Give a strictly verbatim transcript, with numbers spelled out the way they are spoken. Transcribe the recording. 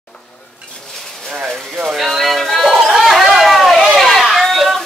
All right, here we go, Go Anna Rose. Yeah!